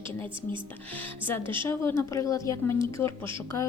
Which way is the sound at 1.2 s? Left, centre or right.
Centre.